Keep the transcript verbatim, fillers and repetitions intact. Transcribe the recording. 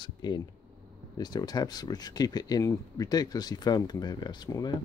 in. These little tabs which keep it in ridiculously firm compared to how small they are.